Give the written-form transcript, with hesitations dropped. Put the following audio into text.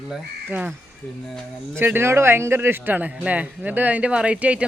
പിന്നെ നല്ല ചെടിനോട് ഭയങ്കര ഇഷ്ടമാണ് അല്ലേ? എന്നിട്ട് അതിന്റെ വെറൈറ്റി.